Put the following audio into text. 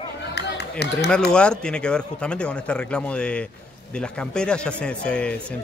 En primer lugar, tiene que ver justamente con este reclamo de las camperas. Ya se